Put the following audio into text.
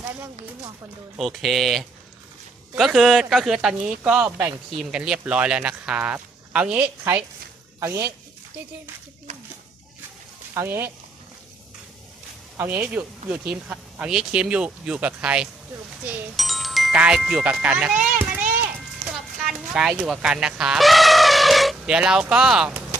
ได้ไม่ต้องดีหัวคนโดน โอเค ก็คือตอนนี้ก็แบ่งทีมกันเรียบร้อยแล้วนะครับ เอางี้ใคร เอางี้ เจเจเจพี่ เอางี้ เอางี้อยู่ทีมเอางี้คิมอยู่กับใคร อยู่กับเจ กายอยู่กับกันนะ มาเน่มาเน่จบกันครับ กายอยู่กับกันนะครับ เดี๋ยวเราก็